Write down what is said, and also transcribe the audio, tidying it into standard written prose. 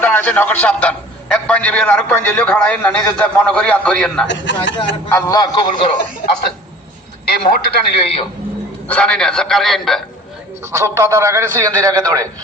দাঁড়াইছে নগর সাবধান। এক পাঞ্জাবি আর আরেক পাঞ্জাবি খাড়াইয়েন না, নিজের যা মনে করি হাত ধরিয়েন না। আল্লাহ কবুল করো। আস্তে এই মুহূর্তে টানিল ইয়ো জানি না কারে আনবে, সত্তা তার আগে সিএনজির আগে ধরে।